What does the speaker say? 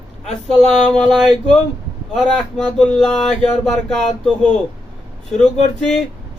আসসালামু আলাইকুম ওয়া রাহমাতুল্লাহি ওয়া বারাকাতুহু। শুরু করছি।